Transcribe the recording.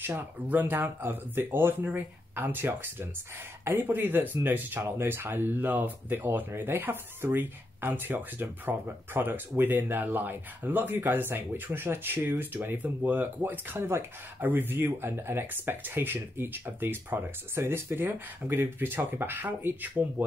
Sharp rundown of The Ordinary antioxidants. Anybody that knows the channel knows how I love The Ordinary. They have three antioxidant products within their line, and a lot of you guys are saying, which one should I choose? Do any of them work? What is kind of like a review and an expectation of each of these products? So in this video, I'm going to be talking about how each one works.